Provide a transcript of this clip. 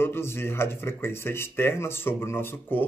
Produzir radiofrequência externa sobre o nosso corpo.